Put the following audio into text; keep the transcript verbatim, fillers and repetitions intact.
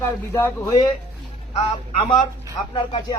বিধায়ক হয়ে আমার আপনার কাছে।